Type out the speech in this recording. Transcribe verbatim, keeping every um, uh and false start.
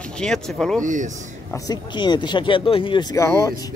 quinhentos, você falou? Isso. A cinco mil e quinhentos. Esse aqui é dois mil esse garrote. Isso.